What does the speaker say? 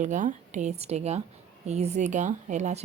టేస్టీగా, ఈజీగా ఎలా.